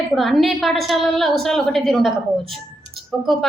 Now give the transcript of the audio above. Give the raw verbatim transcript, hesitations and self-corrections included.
ఇప్పుడు అన్ని పాఠశాలల్లో అవసరాలు ఒకటే తీరు ఉండకపోవచ్చు. ఒక్కో.